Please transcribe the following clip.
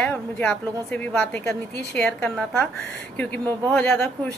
और मुझे आप लोगों से भी बातें करनी थी, शेयर करना था, क्योंकि मैं बहुत ज़्यादा खुश।